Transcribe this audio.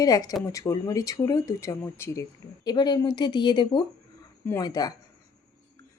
1 চামচ গোলমরিচ গুঁড়ো, 2 চামচ জিরে গুঁড়ো। এবার এর মধ্যে দিয়ে দেব ময়দা।